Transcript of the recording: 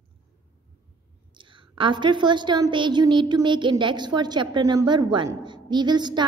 After first term page, you need to make index for chapter number 1. We will start.